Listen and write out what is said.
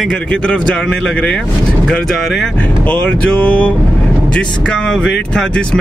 घर की तरफ जाने लग रहे हैं, घर जा रहे हैं। और जो जिसका वेट था, जिस